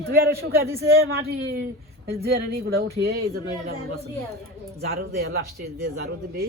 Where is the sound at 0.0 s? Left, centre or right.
Right.